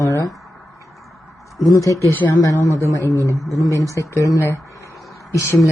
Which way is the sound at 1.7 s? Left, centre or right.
Left.